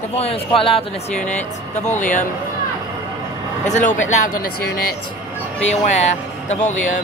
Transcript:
The volume's quite loud on this unit. The volume is a little bit loud on this unit. Be aware, the volume.